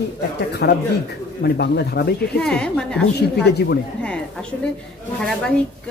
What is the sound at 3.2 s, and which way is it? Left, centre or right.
Speech, left.